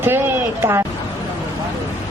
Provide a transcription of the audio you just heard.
ซึ่งการ